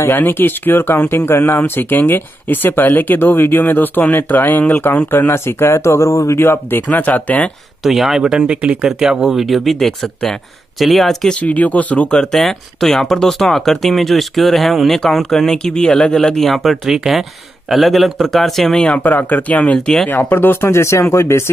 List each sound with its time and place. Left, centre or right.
0.2 s speech: left
7.0 s speech: left
7.8 s speech: centre
11.4 s speech: left
12.1 s speech: centre
18.9 s speech: left